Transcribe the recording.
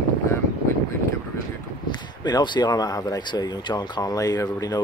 We'll give it a real good go. I mean, obviously Armagh have the likes of John Connolly, everybody knows.